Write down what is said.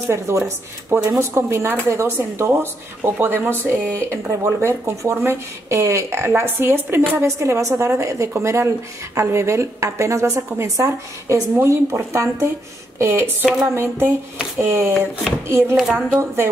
Verduras. Podemos combinar de dos en dos o podemos revolver conforme. Si es primera vez que le vas a dar de comer al bebé, apenas vas a comenzar, es muy importante solamente irle dando de